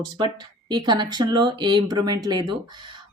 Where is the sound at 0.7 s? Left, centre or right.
Centre.